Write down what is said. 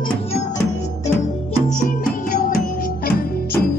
没有耳朵，一只没有尾巴。